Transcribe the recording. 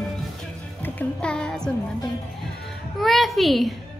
Cooking pies with my baby. Raffy!